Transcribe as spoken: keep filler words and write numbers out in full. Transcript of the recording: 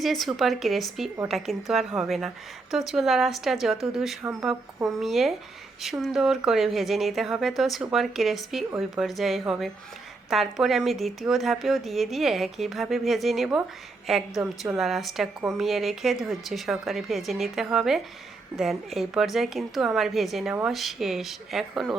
যে super crispy ওটা কিন্তু আর হবে না। তো চুলার আঁচটা যতদূর সম্ভব কমিয়ে সুন্দর করে ভেজে নিতে হবে। তো সুপার ক্রিসপি ওই পর্যায়ে হবে। তারপরে আমি দ্বিতীয় ধাপেও দিয়ে দিয়ে একইভাবে ভেজে নেব। একদম চুলার আঁচটা কমিয়ে রেখে ধৈর্য সহকারে ভেজে নিতে হবে। দেন এই পর্যায়ে কিন্তু আমার ভেজে নেওয়া শেষ। এখন।